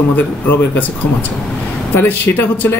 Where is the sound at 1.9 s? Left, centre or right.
Left.